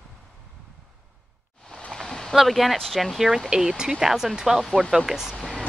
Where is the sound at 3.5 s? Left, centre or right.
Centre.